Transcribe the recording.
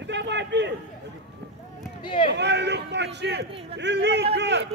Давай, бей! Давай, Илюх, мочи! Илюха!